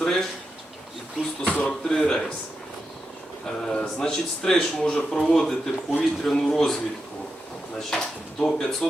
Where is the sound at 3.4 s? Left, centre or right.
Centre.